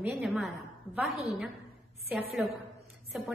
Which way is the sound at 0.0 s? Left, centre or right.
Centre.